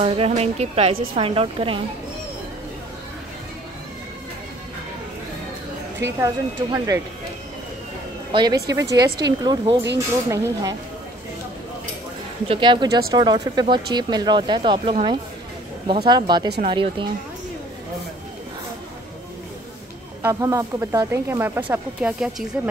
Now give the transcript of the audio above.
और अगर हम इनकी prices find out करें 3200, और ये भी इसके पे GST include होगी, इंक्लूड नहीं है, जो कि आपको just out outfit पे बहुत चीप मिल रहा होता है। तो आप लोग हमें बहुत सारा बातें सुना रही होती हैं। अब हम आपको बताते हैं कि हमारे पास आपको क्या क्या चीज़ें।